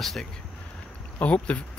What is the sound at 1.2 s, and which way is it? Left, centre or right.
Speech, left.